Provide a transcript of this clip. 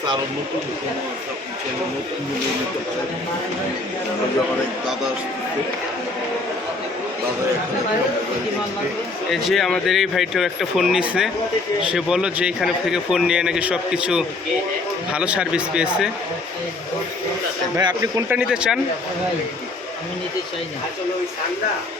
আরো নতুন ফোন আছে, আপনি চাইলে নতুনগুলো নিতে পারেন। ওই যে অনেক দাদা আসতেছে, দাদা এখানে একটা মোবাইল দেখবে। এই যে আমাদের এই ভাইটাও একটা ফোন নিছে, সে বললো যে এখানে থেকে ফোন নিয়ে নাকি সব কিছু ভালো সার্ভিস পেয়েছে। ভাই, আপনি কোনটা নিতে চান? ভাই, আমি নিতে চাই না।